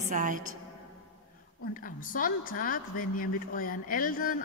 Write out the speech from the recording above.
Seid. Und am Sonntag, wenn ihr mit euren Eltern